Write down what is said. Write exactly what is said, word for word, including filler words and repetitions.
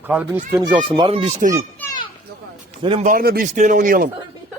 Kalbiniz temiz olsun. Var mı bir isteğin? Senin var mı bir isteğin, oynayalım.